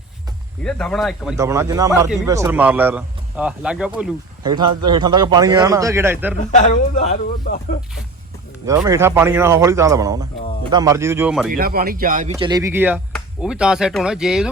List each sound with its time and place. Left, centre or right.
0.6 s speech: centre
6.5 s speech: left
8.6 s speech: centre
11.5 s speech: right
12.3 s speech: centre